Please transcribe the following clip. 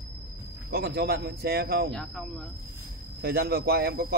Có còn cho bạn mượn xe không? Dạ không nữa. Thời gian vừa qua em có coi.